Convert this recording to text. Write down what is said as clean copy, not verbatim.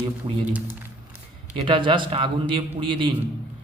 পুড়িয়ে দিন, এটা জাস্ট আগুন দিয়ে পুড়িয়ে দিন।